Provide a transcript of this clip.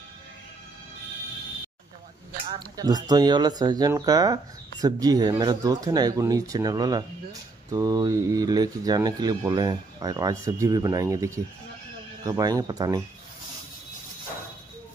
दोस्तों, ये वाला सहजन का सब्जी है। मेरा दोस्त है ना एगो न्यूज़ चैनल वाला, तो ये लेके जाने के लिए बोले हैं और आज सब्जी भी बनाएंगे। देखिए कब आएंगे पता नहीं।